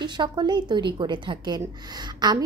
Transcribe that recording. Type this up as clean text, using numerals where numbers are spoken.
সকলেই তৈরি করে থাকেন। আমি